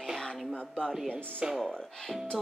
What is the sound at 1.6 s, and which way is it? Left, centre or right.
Speech, left.